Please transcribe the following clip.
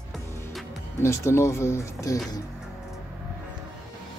Nesta nova terra.